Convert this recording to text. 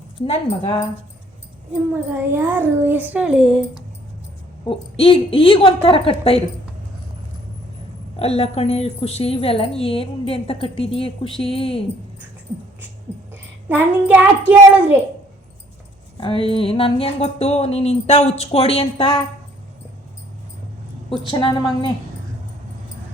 ನನ್ನ ಮಗ. ನಿಮ್ಮ ಮಗ ಯಾರು? ಹೆಸರು ಹೇಳಿ. ಈಗ ಈಗ ಒಂಥರ ಕಟ್ತಾ ಇರು. ಅಲ್ಲ ಕಣೆ ಖುಷಿ, ಇವೆಲ್ಲ ನೀ ಏನು ಉಂಡೆ ಅಂತ ಕಟ್ಟಿದೀಯ ಖುಷಿ? ನಾನು ನಿಂಗೆ ಯಾಕೆ ಕೇಳಿದ್ರಿ? ಅಯ್ಯ, ನನ್ಗೇನು ಗೊತ್ತು ನೀನು ಇಂಥ ಹುಚ್ಕೋಡಿ ಅಂತ. ಹುಚ್ಚ ನನ್ನ ಮಗನೇ.